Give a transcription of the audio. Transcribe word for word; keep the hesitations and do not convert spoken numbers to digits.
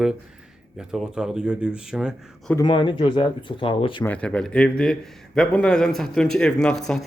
Yataq otağıdır gördüyünüz kimi. Xudmani gözəl üç otaqlı iki mərtəbəli evdir və bunu da nəzərdə çatdırım ki, ev nağd satılır.